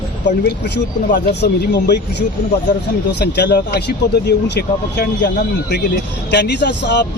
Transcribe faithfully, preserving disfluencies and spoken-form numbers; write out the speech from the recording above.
पनवेल कृषी उत्पन्न बाजार समिती, मुंबई कृषी उत्पन्न बाजार समिती संचालक अशी पदं देऊन शेका पक्षाने ज्यांना मोकळे केले, त्यांनीच आज.